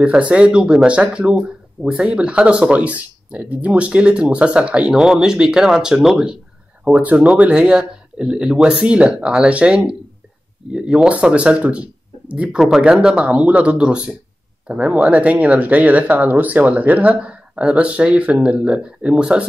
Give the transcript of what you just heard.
بفساده بمشاكله، وسايب الحدث الرئيسي. دي مشكلة المسلسل الحقيقي، ان هو مش بيتكلم عن تشيرنوبل، هو تشيرنوبل هي الوسيلة علشان يوصل رسالته دي. دي بروباجندا معمولة ضد روسيا، تمام. وأنا تاني أنا مش جاي أدافع عن روسيا ولا غيرها، أنا بس شايف ان المسلسل.